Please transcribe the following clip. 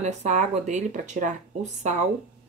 Nessa água dele para tirar o sal.